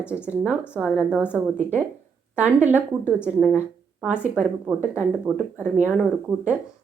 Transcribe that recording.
வச்சுருந்தோம். ஸோ அதில் தோசை ஊற்றிட்டு தண்டில் கூட்டு வச்சுருந்தேங்க. பாசிப்பருப்பு போட்டு தண்டு போட்டு அருமையான ஒரு கூட்டு.